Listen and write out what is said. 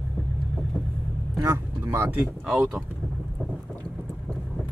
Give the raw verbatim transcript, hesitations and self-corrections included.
Ja, od mati avto.